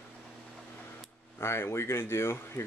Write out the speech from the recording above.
Alright, what you're going to do, you're